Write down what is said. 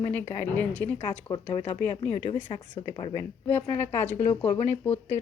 মেনে গাইডলাইন জেনে কাজ করতে হবে, তবেই আপনি ইউটিউবে সাকসেস হতে পারবেন। তবে আপনারা কাজগুলো করবেন, এই প্রত্যেক।